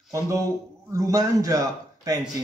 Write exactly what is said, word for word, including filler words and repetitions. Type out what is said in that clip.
Quando lu mangia pensi.